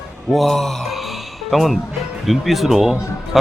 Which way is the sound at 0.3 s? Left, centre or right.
Centre.